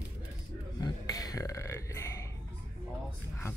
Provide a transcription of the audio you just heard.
Okay.